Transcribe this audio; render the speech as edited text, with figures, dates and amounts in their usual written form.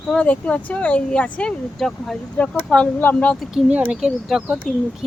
তোমরা দেখতে পাচ্ছ এই আছে রুদ্রাক্ষ ফল। রুদ্রাক্ষ ফলগুলো আমরা তো কিনি অনেকে, রুদ্রাক্ষ তিনমুখী।